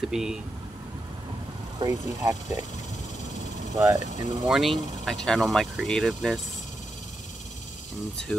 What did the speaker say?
To be crazy hectic, but in the morning I channel my creativeness into